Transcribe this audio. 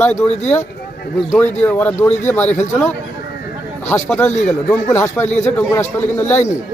দড়ি দিয়ে ওরা দড়ি দিয়ে মারে ফেলছিল। হাসপাতালে নিয়ে গেল, ডোমকল হাসপাতালে নিয়ে গেছে, ডোমকল হাসপাতালে কিন্তু নেয়নি।